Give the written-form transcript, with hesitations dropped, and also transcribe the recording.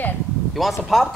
You want some popcorn?